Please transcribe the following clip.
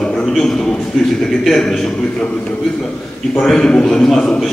Проведем в таком стислі такі терміни, щоб быстро, быстро, быстро, и параллельно будем заниматься.